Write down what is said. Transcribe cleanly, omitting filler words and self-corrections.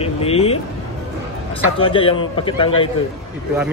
Lift satu aja yang pakai tangga itu. Itu.